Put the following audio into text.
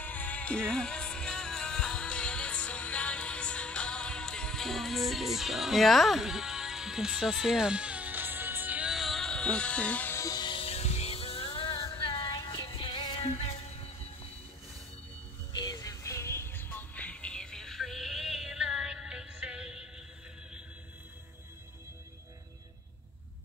Yeah. Oh, there they go. Yeah, you can still see them. Okay. Is it peaceful? Is it free like they say?